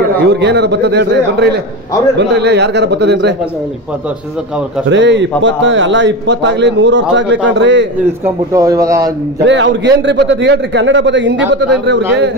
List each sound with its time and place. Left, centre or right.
0.2 s a man's voice: right
4.8 s a man's voice: right
8.5 s a man's voice: centre
9.4 s a man's voice: right